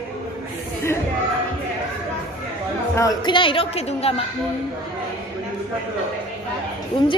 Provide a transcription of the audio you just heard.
그냥 이렇게 눈 감아. 움직.